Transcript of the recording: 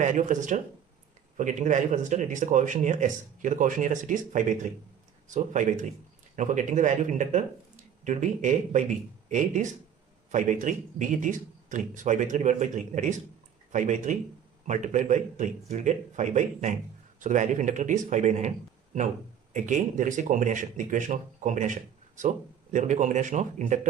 Value of resistor, for getting the value of resistor, it is the coefficient near S. Here the coefficient near S, it is 5 by 3. So 5 by 3. Now for getting the value of inductor, it will be A by B. A it is 5 by 3, B it is 3. So 5 by 3 divided by 3, that is 5 by 3 multiplied by 3. You will get 5 by 9. So the value of inductor is 5 by 9. Now again there is a combination, the equation of combination. So there will be a combination of inductor.